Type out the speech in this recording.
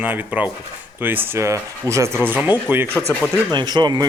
На відправку. Тобто уже з розграмовкою, якщо це потрібно, якщо ми.